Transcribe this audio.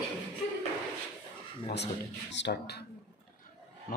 Password start.